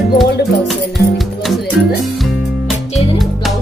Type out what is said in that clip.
Gold blouse തന്നെയാണ് with blouse വരുന്നത്. മറ്റേതിന് blouse.